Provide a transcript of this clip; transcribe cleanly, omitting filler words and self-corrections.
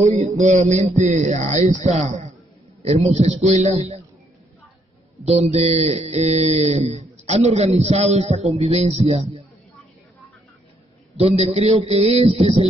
Hoy nuevamente a esta hermosa escuela donde han organizado esta convivencia, donde creo que este es el